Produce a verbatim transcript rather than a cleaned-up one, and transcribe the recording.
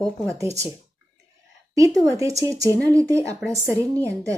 કોપ વધે છે, પિત્ત વધે છે, જેના લીધે આપણા શરીરની અંદર.